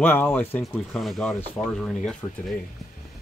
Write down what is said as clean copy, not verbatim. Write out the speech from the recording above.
Well, I think we've kind of got as far as we're going to get for today.